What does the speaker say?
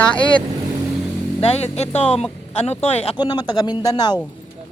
Dait. Dahil ito, ano to eh, ako naman taga Mindanao.